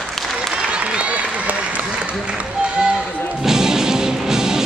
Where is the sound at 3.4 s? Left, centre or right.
Centre.